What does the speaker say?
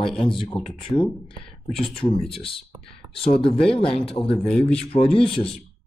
Yn is equal to 2, which is 2 meters. So the wavelength of the wave which produces